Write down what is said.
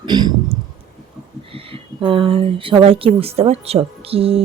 সবাই কি বুঝতে পারছো কি?